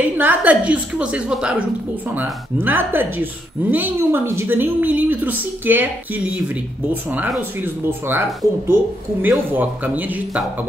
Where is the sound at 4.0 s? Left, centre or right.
Right.